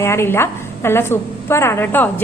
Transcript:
പറയാനില്ല, നല്ല സൂപ്പറാണ് കേട്ടോ.